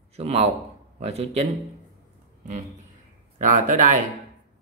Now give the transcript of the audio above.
Số 1 và số 9. Rồi tới đây.